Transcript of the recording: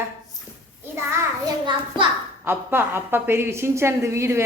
இதா எங்க அப்பா. அப்பா பெரிய ஷின்சான் இந்த வீடு.